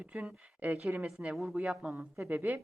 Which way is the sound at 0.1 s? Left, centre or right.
Centre.